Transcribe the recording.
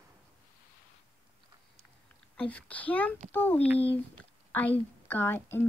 I can't believe I've got